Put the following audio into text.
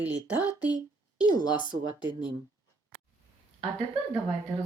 Літати і ласувати ним. А тепер давайте.